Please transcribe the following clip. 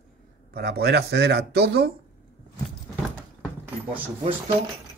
Para poder acceder a todo. Y por supuesto,